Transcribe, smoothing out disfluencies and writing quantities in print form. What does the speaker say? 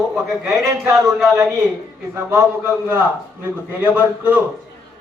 ఒక guidance hall ఉండాలని ఈ సభాముఖంగా మీకు తెలియపరుస్తూ.